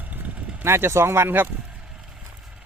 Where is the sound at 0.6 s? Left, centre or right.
Right.